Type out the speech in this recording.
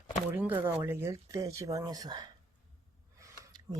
모링가가 원래 열대 지방에서.